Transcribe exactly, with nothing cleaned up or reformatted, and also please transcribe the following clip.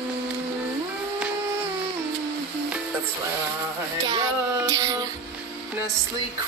That's why I Dad, love Nestle.